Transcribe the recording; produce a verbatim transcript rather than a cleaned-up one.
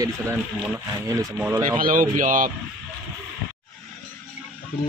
দিছে, তাৰ মনত হাঁহি লৈছে মললে। এইফালেও ব্লগ।